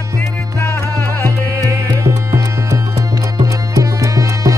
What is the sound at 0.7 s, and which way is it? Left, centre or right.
Music, left.